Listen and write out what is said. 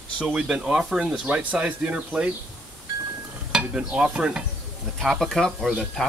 So we've been offering this right size dinner plate. We've been offering the Tapa Cup or the